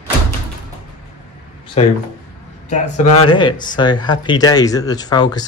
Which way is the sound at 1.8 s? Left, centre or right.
Centre.